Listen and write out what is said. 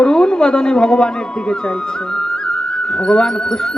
করুণ বদনে ভগবানের দিকে চাইছে। ভগবান প্রশ্ন